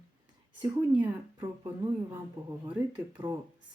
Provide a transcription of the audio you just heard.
Сьогодні пропоную вам поговорити про